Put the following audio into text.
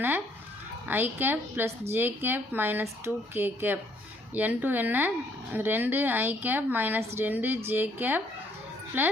I cap plus j cap minus 2 k cap. N2 என்ன? ரெண்டு ஐ gap minus ரெண்டு j cap plus.